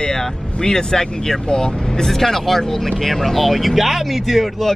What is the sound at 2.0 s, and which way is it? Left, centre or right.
Speech, centre.